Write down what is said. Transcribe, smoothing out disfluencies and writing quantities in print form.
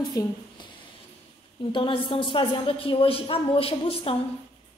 Enfim. Então, nós estamos fazendo aqui hoje a moxabustão.